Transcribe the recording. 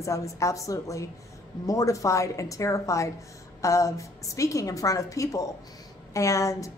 I was absolutely mortified and terrified of speaking in front of people. And